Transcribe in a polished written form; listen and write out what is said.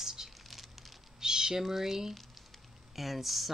Shimmery and